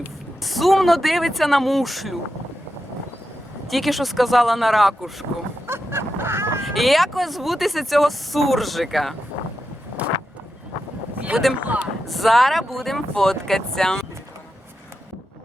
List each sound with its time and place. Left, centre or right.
0.4 s speech: centre
3.7 s speech: centre
5.6 s a sound: right
6.7 s speech: centre
10.0 s a sound: right
11.6 s speech: right
12.0 s speech: centre